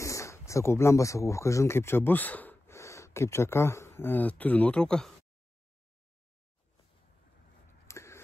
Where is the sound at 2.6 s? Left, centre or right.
Left; by 5.0 s centre.